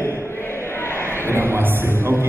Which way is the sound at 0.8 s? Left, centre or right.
Left.